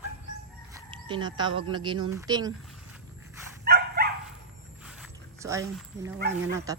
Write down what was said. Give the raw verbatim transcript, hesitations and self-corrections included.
Tinatawag na ginunting. So ayun, ginawa niya na.